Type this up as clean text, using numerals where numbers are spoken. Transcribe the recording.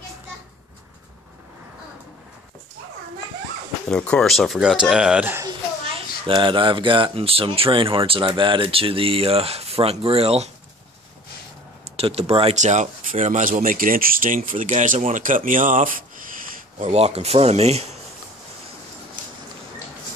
And of course, I forgot to add that I've gotten some train horns that I've added to the front grill. Took the brights out. Figured I might as well make it interesting for the guys that want to cut me off or walk in front of me.